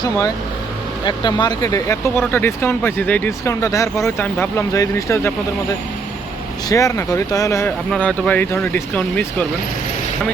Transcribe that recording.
সময় একটা মার্কেটে এত বড় একটা ডিসকাউন্ট পাইছি যে এই ডিসকাউন্টটা দেওয়ার পর হয়তো আমি ভাবলাম যে এই জিনিসটা যদি আপনাদের মধ্যে শেয়ার না করি তাহলে আপনারা হয়তো বা এই ধরনের ডিসকাউন্ট মিস করবেন। আমি।